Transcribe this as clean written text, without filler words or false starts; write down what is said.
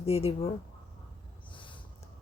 দিয়ে দিব।